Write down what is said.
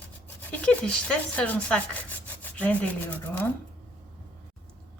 2 diş de sarımsak rendeliyorum.